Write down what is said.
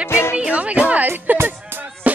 Me? Oh my god.